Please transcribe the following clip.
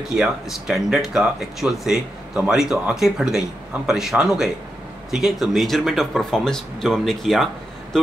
किया स्टैंडर्ड का एक्चुअल से, तो हमारी तो आंखें फट गई, हम परेशान हो गए। ठीक है, तो measurement of performance जब हमने किया तो।